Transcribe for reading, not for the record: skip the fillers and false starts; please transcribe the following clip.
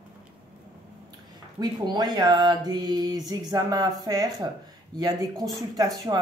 Oui, pour moi, il y a des examens à faire, il y a des consultations à